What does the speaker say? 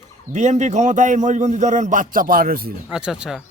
BNP ক্ষমতায় মহিষগঞ্জি ধরেন বাচ্চা পার হয়েছিল। আচ্ছা আচ্ছা।